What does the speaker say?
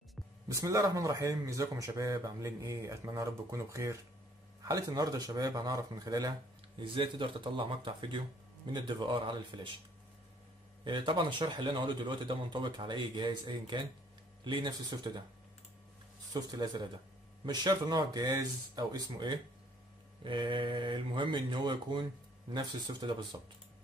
بسم الله الرحمن الرحيم. ازيكم يا شباب، عاملين إيه؟ أتمنى يا رب تكونوا بخير. حلقة النهارده يا شباب هنعرف من خلالها إزاي تقدر تطلع مقطع فيديو من ال DVR على الفلاش. طبعا الشرح اللي أنا هقوله دلوقتي ده منطبق على اي جهاز ايا كان ليه نفس ال soft ده، ال soft الأزرق ده، مش شرط نوع الجهاز أو اسمه إيه، المهم ان هو يكون نفس ال soft ده بالظبط.